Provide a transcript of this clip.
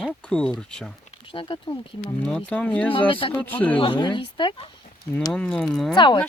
O kurczę. Różne gatunki mamy. No to mnie Tu mamy taki zaskoczyły. podłużny listek. No, no, no. Całe.